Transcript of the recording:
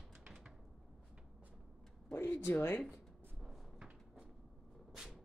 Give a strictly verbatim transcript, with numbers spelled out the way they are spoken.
What are you doing?